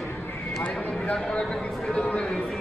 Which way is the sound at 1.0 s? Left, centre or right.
Centre.